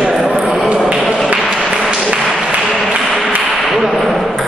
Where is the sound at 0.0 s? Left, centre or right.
Right.